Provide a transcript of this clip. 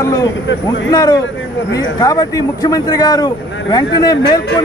ఉంటున్నారు. కాబట్టి ముఖ్యమంత్రి గారు వెంటనే మేల్కొని.